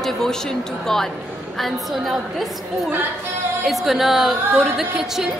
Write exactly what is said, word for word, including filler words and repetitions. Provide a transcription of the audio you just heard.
Devotion to God. And so now this food is gonna go to the kitchen.